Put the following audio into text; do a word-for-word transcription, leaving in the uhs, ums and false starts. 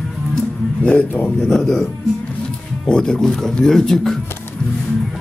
Для этого мне надо вот такой конвертик.